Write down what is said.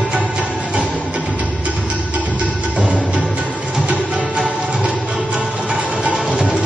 (no speech)